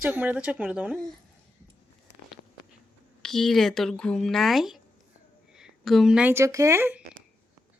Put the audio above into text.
চোখ মেরে দাও, চোখ মেরে দাও না। কি রে, তোর ঘুম নাই? ঘুম নাই চোখে?